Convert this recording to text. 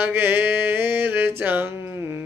ઘેર.